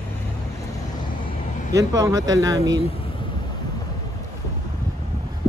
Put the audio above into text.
Yan po ang hotel namin.